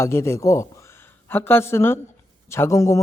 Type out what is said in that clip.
가게 되고, 핫가스는 작은 구멍.